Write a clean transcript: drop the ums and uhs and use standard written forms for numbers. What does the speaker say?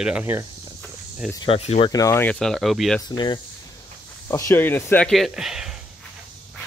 Down here, that's his truck he's working on. He got another OBS in there. I'll show you in a second.